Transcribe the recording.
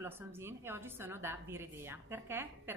Blossoms In e oggi sono da Viridea. Perché?